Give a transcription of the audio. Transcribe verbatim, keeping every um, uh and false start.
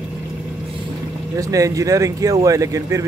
इसने इंजीनियरिंग किया हुआ है, लेकिन फिर भी।